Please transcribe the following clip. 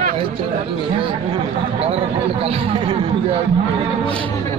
கலர பொண்ணு கலர்.